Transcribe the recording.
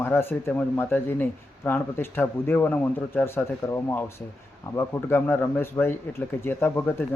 મહારાજશ્રી તેમજ માતાજીની પ્રાણ પ્રતિષ્ઠા ભૂદેવોના મંત્રોચ્ચાર સાથે કરવામાં આવશે. આંબાખૂટ ગામના રમેશભાઈ એટલે કે જેતા ભગતે.